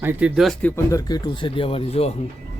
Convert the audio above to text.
અહીંથી 10થી 15 કીટું છે દેવાની. જો હું.